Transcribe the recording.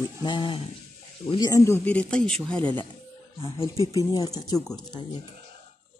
ما واللي عنده هبيل يطيشو. لا لا، ها ال pépinière تاع توغورت هياك.